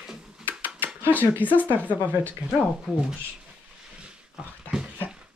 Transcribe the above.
Chodź, Roki, zostaw zabaweczkę. Rokuś. Och, tak.